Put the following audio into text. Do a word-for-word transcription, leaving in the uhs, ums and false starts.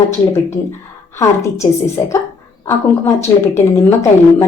అర్చనలు పెట్టిన హారతి ఇచ్చేసేసాక ఆ కుంకుమార్చనలు పెట్టిన నిమ్మకాయల్ని.